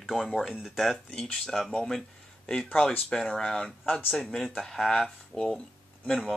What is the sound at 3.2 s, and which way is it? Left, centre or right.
Speech, centre.